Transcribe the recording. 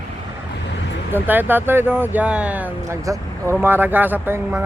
Doon tayo tatawid, oh, dyan. Rumaragasa pa yung mga